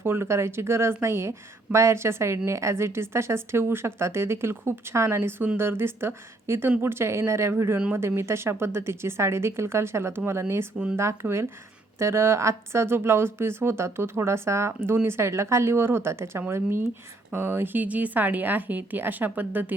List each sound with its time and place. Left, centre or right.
0.0 s a woman's voice: right